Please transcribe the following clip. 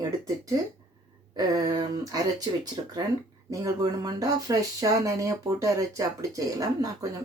எடுத்துட்டு அரைச்சி வச்சிருக்கிறேன். நீங்கள் வேணுமெண்டா ஃப்ரெஷ்ஷாக நனைய போட்டு அரைச்சி அப்படி செய்யலாம். நான் கொஞ்சம்.